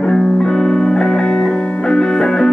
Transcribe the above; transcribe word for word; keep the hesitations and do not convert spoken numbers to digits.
(no speech)